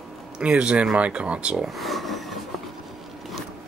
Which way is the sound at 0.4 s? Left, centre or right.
Right.